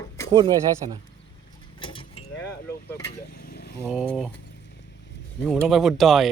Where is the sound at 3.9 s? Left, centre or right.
Centre.